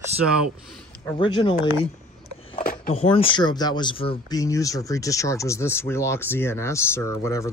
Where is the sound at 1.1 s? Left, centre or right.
Centre.